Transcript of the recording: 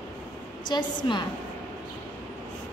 ચશ્મા.